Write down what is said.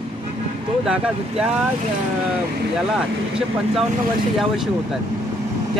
तो धागा त्या याला 355 वर्ष यावर्षी होत आहेत.